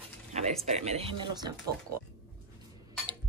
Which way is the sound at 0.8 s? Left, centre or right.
Right.